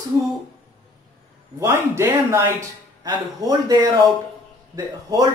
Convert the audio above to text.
Who whine day and night and hold